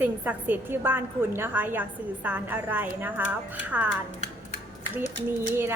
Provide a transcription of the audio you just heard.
สิ่งศักดิ์สิทธิ์ที่บ้านคุณนะคะ อยากสื่อสารอะไรนะคะ ผ่าน คลิปนี้